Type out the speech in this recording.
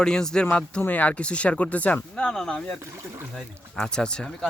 অডিয়েন্সদের মাধ্যমে আর কিছু শেয়ার করতে চান? না না না, আমি আর কিছু করতে চাই না। আচ্ছা আচ্ছা। আমি।